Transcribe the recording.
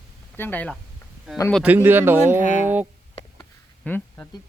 จังใดล่ะ มันบ่ถึงเดือนดอก ถ้าติ